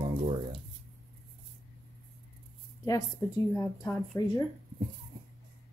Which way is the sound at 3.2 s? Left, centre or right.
Centre.